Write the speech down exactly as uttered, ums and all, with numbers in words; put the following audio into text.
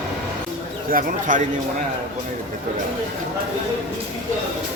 সে এখনও ছাড়িনি মনে হয়, ওখানে ভেতরে আছে।